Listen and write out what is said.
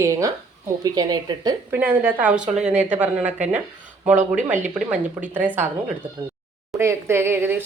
തേങ്ങ മൂപ്പിക്കാനായിട്ടിട്ട് പിന്നെ അതിന്റെ അകത്ത് ആവശ്യമുള്ള ഞാൻ നേരത്തെ പറഞ്ഞ കണക്ക് തന്നെ മുളക് പൊടി, മല്ലിപ്പൊടി, മഞ്ഞൾപ്പൊടി ഇത്രയും സാധനങ്ങൾ എടുത്തിട്ടുണ്ട്. നമ്മുടെ തേങ്ങ ഏകദേശം.